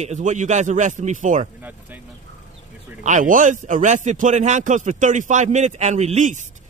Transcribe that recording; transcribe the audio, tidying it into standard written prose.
Is what you guys arrested me for. You're not detained, man. You're free to go. I was arrested, put in handcuffs for 35 minutes, and released.